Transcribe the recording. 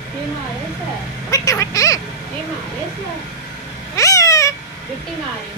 ये मारे सर, ये मारे सर, जुट्टी मारी।